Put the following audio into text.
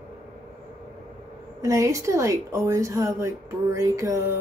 And I used to like always have like breakout.